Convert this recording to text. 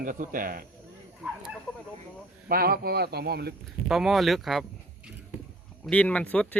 ก็สุดแต่ ป้าว่าเพราะว่าตอหม้อมันลึก ตอหม้อลึกครับ ดินมันซุด